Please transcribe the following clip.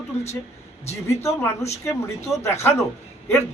তুলছে। জীবিত মানুষকে মৃত দেখানো, এর।